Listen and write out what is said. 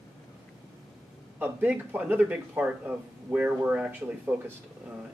Another big part of where we're actually focused